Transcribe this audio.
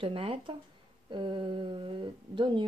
Tomates, d'oignons.